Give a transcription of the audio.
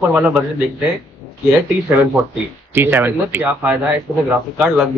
ऊपर वाला वर्जन देखते हैं, ये है T740। T740। क्या फायदा है इसके अंदर ग्राफिक कार्ड लग।